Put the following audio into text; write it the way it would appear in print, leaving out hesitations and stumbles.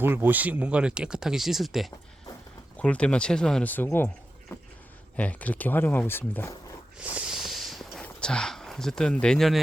뭔가를 깨끗하게 씻을 때, 그럴 때만 최소한으로 쓰고, 예, 그렇게 활용하고 있습니다. 자, 어쨌든 내년에.